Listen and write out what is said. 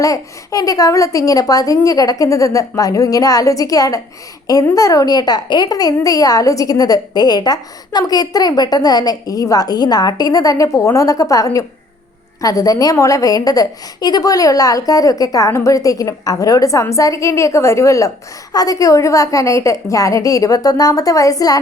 എന്റെ കവിളത്തിങ്ങനെ പതിഞ്ഞു കിടക്കുന്നതെന്ന് മനു ഇങ്ങനെ ആലോചിക്കുകയാണ്. എന്താ റോണിയേട്ടാ, ഏട്ടൻ എന്താ ഈ ആലോചിക്കുന്നത്? ദേ ഏട്ടാ, നമുക്ക് എത്രയും പെട്ടെന്ന് തന്നെ ഈ നാട്ടിൽ നിന്ന് തന്നെ പോകണമെന്നൊക്കെ പറഞ്ഞു. അത് തന്നെയാ മോളെ വേണ്ടത്. ഇതുപോലെയുള്ള ആൾക്കാരൊക്കെ കാണുമ്പോഴത്തേക്കിനും അവരോട് സംസാരിക്കേണ്ടിയൊക്കെ വരുമല്ലോ. അതൊക്കെ ഒഴിവാക്കാനായിട്ട് ഞാനെന്റെ 21-ാമത്തെ വയസ്സിലാണ്.